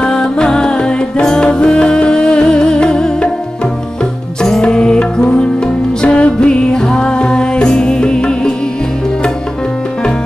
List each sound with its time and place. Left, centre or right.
0.0 s music: centre
4.4 s music: centre
6.0 s music: left
6.7 s music: centre